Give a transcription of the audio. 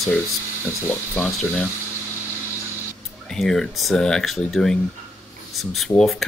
So it's a lot faster now. Here it's actually doing some swarf